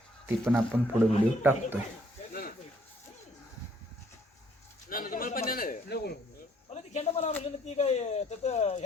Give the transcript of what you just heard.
ती पण आपण पुढे व्हिडिओ टाकतोय. मला ती खेंडा मला म्हणलं ना ती काय.